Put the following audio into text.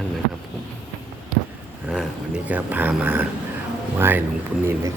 นะครับผม วันนี้ก็พามา ไหว้หลวงปู่นินนะ